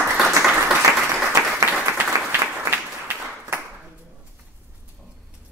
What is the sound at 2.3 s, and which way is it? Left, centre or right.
Applause, right.